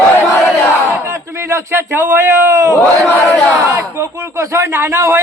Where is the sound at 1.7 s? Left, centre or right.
Right.